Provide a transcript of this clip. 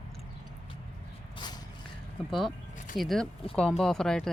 അപ്പോൾ ഇത് കോംബോ ഓഫറായിട്ട്.